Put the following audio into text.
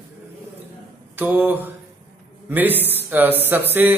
तो मेरी सबसे